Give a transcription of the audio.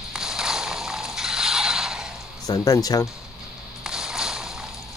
散弹枪。